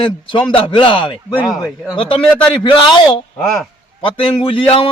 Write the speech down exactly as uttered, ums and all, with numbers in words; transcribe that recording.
સોમદા ભેળા આવે. બરોબર. તો તમે તારી ભેળા આવો. હા. પતંગુ લઈ આવો.